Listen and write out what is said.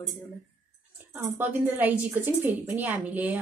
पविन्द्र राईजीको चाहिँ फेरि पनि हामीले।